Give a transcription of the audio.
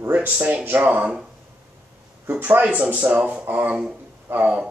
Rich St. John, who prides himself on